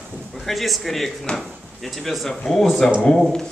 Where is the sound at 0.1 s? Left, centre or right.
Centre.